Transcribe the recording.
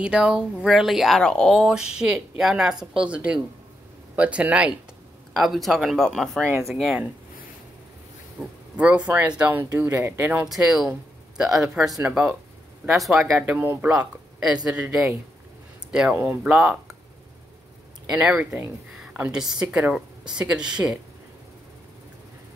Though, really, out of all shit y'all not supposed to do. But tonight, I'll be talking about my friends again. Real friends don't do that. They don't tell the other person about. That's why I got them on block as of the day. They're on block and everything. I'm just sick of the shit.